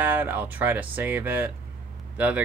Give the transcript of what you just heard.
I'll try to save it. The other